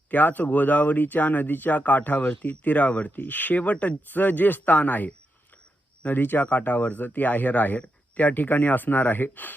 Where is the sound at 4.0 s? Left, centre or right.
Left.